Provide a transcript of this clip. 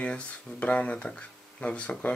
Jest wybrane tak na wysokości.